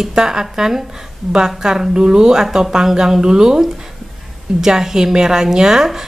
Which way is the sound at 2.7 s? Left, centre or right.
Centre.